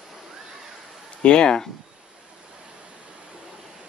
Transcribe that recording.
Yeah.